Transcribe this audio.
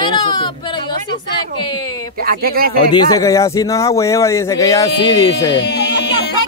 Pero yo sí sé que... ¿A qué crees? Oh, dice que ya sí no es a hueva, dice que ya sí, dice.